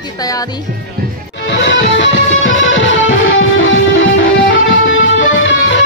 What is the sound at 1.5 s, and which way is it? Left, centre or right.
Music, left.